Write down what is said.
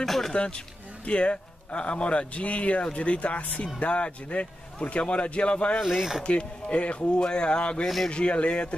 Importante, que é a moradia, o direito à cidade, né? Porque a moradia ela vai além, porque é rua, é água, é energia elétrica.